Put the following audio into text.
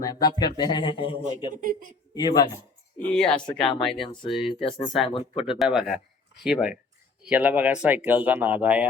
नाही, दात करते करते. हे बघा, हे असं काम आहे त्यांचं, त्यासनी सांगून पटत नाही. बघा, हे बघा, ह्याला बघा, सायकलचा नाद आहे.